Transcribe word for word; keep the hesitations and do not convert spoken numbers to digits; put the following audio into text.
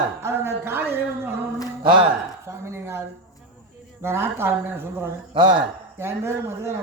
அவங்க காலையில வந்து வணங்கணுமே. ஆ. சாமி, நீங்க யாரு? இந்த நாட்டு ஆரம்பிங்க சுந்தரன். ஆ. என் பேர் மதுரை.